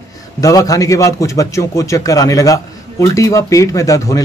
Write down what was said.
दवा खाने के बाद कुछ बच्चों को चक्कर आने लगा, उल्टी व पेट में दर्द होने।